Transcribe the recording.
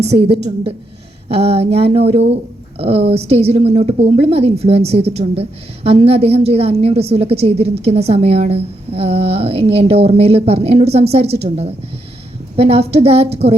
ചെയ്തിട്ടുണ്ട്. ഞാൻ ഓരോ സ്റ്റേജിൽ മുന്നോട്ട് പോകുമ്പോഴും അത് ഇൻഫ്ലുവൻസ് ചെയ്തിട്ടുണ്ട്. അന്ന് അദ്ദേഹം ചെയ്ത അന്യം റസൂലൊക്കെ ചെയ്തിരിക്കുന്ന സമയമാണ്. ഇനി എന്റെ ഓർമ്മയിൽ പറഞ്ഞ് എന്നോട് സംസാരിച്ചിട്ടുണ്ട് അത്. അപ്പം ആഫ്റ്റർ that കുറേ.